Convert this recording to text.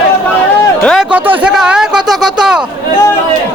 এ কত হয়েছে কা? এ কত কত?